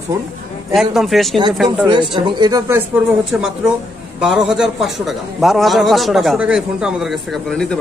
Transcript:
Phone. একদম fresh কিন্তু ফোনটা রয়েছে। এবং এটার প্রাইস পড়বে হচ্ছে মাত্র 12,500 টাকা। 12,500 টাকা। টাকা এই ফোনটা আমাদের কাছ থেকে আপনারা নিতে।